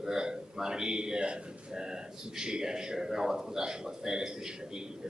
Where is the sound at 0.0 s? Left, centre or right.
Centre.